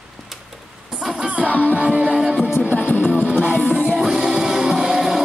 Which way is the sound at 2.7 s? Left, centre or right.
Left.